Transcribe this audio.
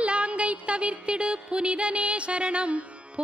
லாங்கை தவிர்த்திடு புனிதனே சரணம்.